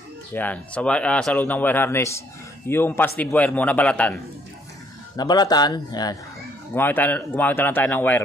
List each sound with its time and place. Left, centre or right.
0.3 s speech: centre
5.1 s speech: centre